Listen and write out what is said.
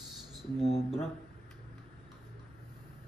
Sumobra.